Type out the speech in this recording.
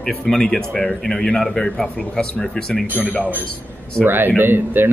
If the money gets there, you're not a very profitable customer if you're sending $200. So, right. You know, they're